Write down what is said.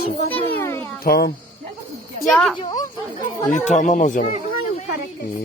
Tamam. Ya. İyi, tamam o zaman. Hangi karakter?